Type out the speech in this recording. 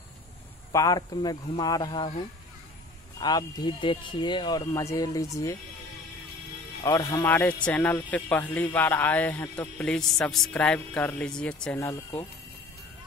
Park में घुमा रहा हूँ, आप भी देखिए और मज़े लीजिए। और हमारे चैनल पे पहली बार आए हैं तो प्लीज़ सब्सक्राइब कर लीजिए चैनल को।